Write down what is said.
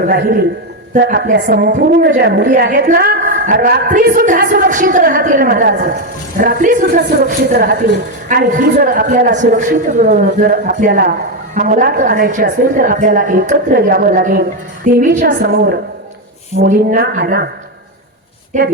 राहिली तर आपल्या संपूर्ण ज्या मुली आहेत ना, रात्री सुद्धा सुरक्षित राहतील महाराज, रात्री सुद्धा सुरक्षित राहतील. आणि ही जर आपल्याला सुरक्षित जर आपल्याला अंमलात आणायची असेल तर आपल्याला एकत्र यावं लागेल. देवीच्या समोर मुलींना आणा. त्या.